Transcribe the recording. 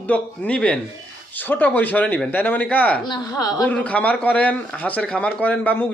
উদ্যোগ নিবেন, ছোট পরিসরে নিবেন, তাই না মনিকা? না, হ্যাঁ। গরুর খামার করেন, হাঁসের খামার করেন বা মুখ।